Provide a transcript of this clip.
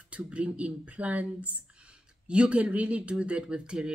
to bring in plants. You can really do that with